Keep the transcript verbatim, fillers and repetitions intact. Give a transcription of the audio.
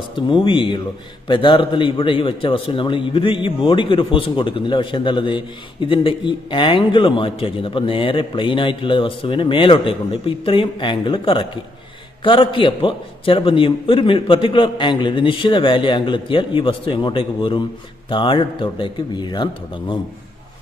വസ്തു മൂവ് ചെയ്യുള്ളൂ. അപ്പോൾ യഥാർത്ഥത്തിൽ ഇവിടെ ഈ വെച്ച വസ്തു നമ്മൾ ഇവർ ഈ ബോഡിക്ക് ഒരു ഫോഴ്സും കൊടുക്കുന്നില്ല. പക്ഷേ എന്താ ഇതിന്റെ ഈ ആംഗിൾ മാറ്റുക ചെയ്യുന്നത്. അപ്പോൾ നേരെ പ്ലെയിൻ ആയിട്ടുള്ള വസ്തുവിനെ മേലോട്ടേക്കുണ്ട്. ഇപ്പോൾ ഇത്രയും ആംഗിൾ കറക്കി കറക്കിയപ്പോൾ ചിലപ്പോൾ എന്ത് ചെയ്യും, ഒരു പെർട്ടിക്കുലർ ആംഗിൾ, ഒരു നിശ്ചിത വാല്യൂ ആംഗിൾ എത്തിയാൽ ഈ വസ്തു എങ്ങോട്ടേക്ക് പോരും? താഴത്തോട്ടേക്ക് വീഴാൻ തുടങ്ങും.